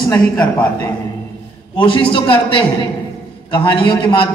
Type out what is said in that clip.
नहीं कर पाते हैं। कोशिश तो करते हैं कहानियों के माध्यम।